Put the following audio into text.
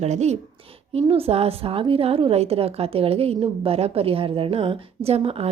ಇನ್ನೂ ಸಹ ಸಾವಿರಾರು ರೈತರ ಖಾತೆಗಳಿಗೆ ಇನ್ನೂ ಬರ ಪರಿಹಾರದ ಹಣ ಜಮಾ.